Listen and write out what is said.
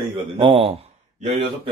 병이거든요. 16병.